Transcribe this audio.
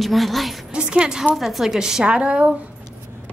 My life. I just can't tell if that's like a shadow.